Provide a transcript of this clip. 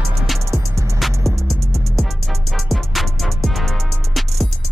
(no speech)